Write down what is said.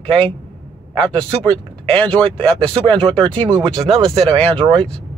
Okay? After Super Android 13 movie, which is another set of androids.